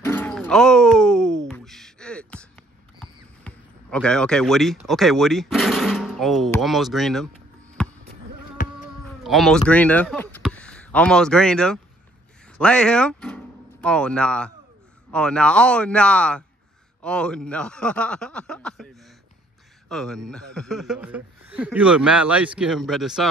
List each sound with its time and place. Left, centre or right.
0.0 s a sound: centre
3.0 s speech: centre
8.6 s insect: left
9.2 s speech: centre